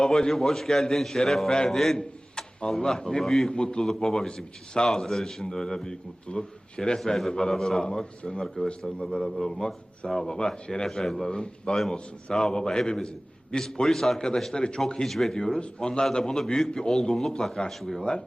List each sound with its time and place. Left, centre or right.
0.0 s a man's voice: centre
2.0 s a man's voice: left
3.2 s a man's voice: centre
3.5 s a man's voice: left
10.8 s a man's voice: centre
11.3 s a man's voice: left
14.2 s a man's voice: centre
15.0 s a man's voice: centre
15.4 s a man's voice: centre